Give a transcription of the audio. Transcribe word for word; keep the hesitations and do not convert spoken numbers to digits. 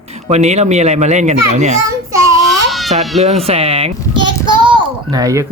วันนี้เรามีอะไรมาเล่นกันอีกแล้วเนี่ย เรื่องแสง สัตว์เรืองแสง เกโก้ ไหนยก